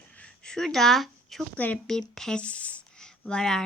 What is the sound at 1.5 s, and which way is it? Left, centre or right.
Speech, left.